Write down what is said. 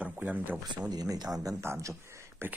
Tranquillamente lo possiamo dire, meritava il vantaggio perché.